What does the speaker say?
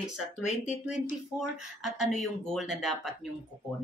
Sa 2024 at ano yung goal na dapat nyong kukunin.